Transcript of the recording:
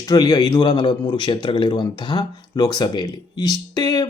ಎಷ್ಟರಲ್ಲಿ? 543 ಕ್ಷೇತ್ರಗಳಿರುವಂತಹ ಲೋಕಸಭೆಯಲ್ಲಿ. ಇಷ್ಟೇ.